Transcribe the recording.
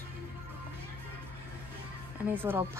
And these little